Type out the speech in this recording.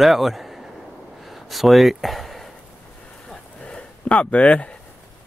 That one. Sweet. Not bad.